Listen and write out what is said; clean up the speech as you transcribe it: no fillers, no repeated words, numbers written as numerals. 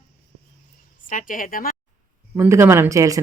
Start చేసేద్దామా? ముందుగా మనం చేయాల్సిన